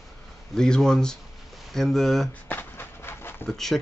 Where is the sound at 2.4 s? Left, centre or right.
Left.